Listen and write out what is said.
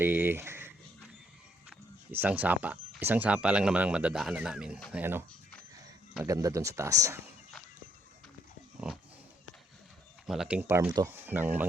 Eh, isang sapa. Isang sapa lang naman ang madadaanan namin. Ayan o. Maganda doon sa taas. Oh. Malaking farm to ng mga